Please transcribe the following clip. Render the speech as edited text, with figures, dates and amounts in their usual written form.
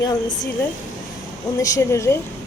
Gelmesiyle o neşeleri.